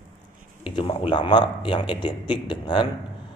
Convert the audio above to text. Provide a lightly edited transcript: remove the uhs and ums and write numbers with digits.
Ijma ulama yang identik dengan